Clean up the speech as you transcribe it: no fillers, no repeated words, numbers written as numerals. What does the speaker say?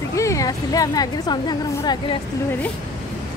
ଆସିଲେ ଆମେ ଆଗରେ, ସନ୍ଧ୍ୟାଙ୍କର ମୋର ଆଗରେ ଆସିଥିଲୁ ହେରି।